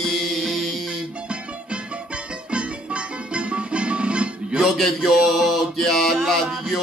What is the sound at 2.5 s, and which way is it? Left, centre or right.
Music, right.